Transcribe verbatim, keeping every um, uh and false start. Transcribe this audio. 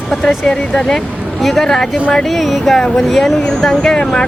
ಆಸ್ಪತ್ರೆ ಸೇರಿದ್ದಾನೆ. ಈಗ ರಾಜಿ ಮಾಡಿ ಈಗ ಒಂದು ಏನು ಇಲ್ದಂಗೆ.